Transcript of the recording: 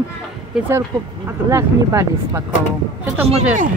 Jeziorku Lech nie bardziej smakował. Czy to może.